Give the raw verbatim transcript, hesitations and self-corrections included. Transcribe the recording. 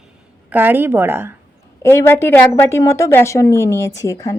কারি বড়া। এই বাটির এক বাটি মতো বেসন নিয়ে নিয়েছি এখানে।